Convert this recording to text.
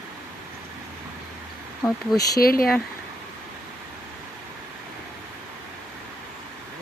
Вот в ущелье.